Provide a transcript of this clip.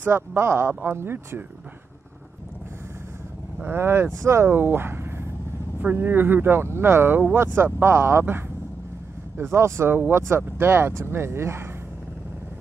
Up Bob on YouTube. Alright, so for you who don't know, What's Up Bob is also What's Up Dad to me.